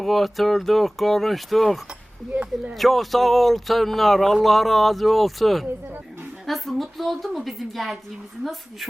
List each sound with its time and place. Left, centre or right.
0.0 s speech: centre
2.3 s speech: centre
2.7 s speech: centre